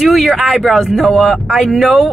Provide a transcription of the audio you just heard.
Do your eyebrows, Noah. I know.